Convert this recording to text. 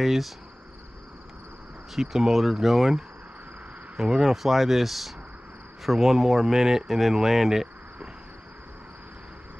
Keep the motor going, and we're gonna fly this for one more minute and then land it.